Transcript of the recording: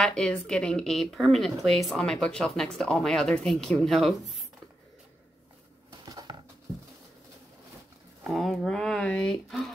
That is getting a permanent place on my bookshelf next to all my other thank you notes. All right.